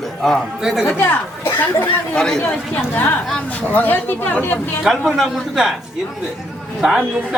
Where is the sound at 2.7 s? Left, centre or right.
Left.